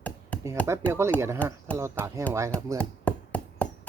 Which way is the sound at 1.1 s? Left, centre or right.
Centre.